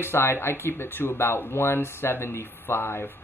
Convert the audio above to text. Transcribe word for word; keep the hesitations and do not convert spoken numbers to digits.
Side, I keep it to about one seventy-five.